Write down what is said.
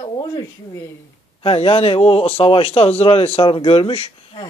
Onu şiwêrî. He, yani o savaşta Hızır Aleyhisselam'ı görmüş. He.